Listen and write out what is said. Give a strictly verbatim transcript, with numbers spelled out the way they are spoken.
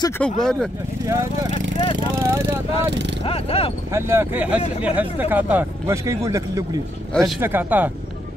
هذا هذا طالي بحال كيحس اللي حاجتك عطاك، واش كيقول لك الأولين؟ حاجتك عطاك.